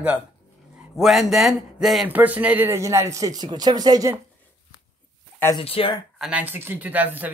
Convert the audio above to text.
When then they impersonated a United States Secret Service agent, as it's here on 9/16/2017.